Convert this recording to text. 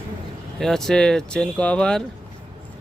এ হচ্ছে chain cover.